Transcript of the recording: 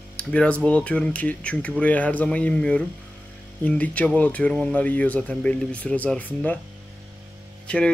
Biraz bol atıyorum ki çünkü buraya her zaman inmiyorum. İndikçe bol atıyorum. Onlar yiyor zaten belli bir süre zarfında.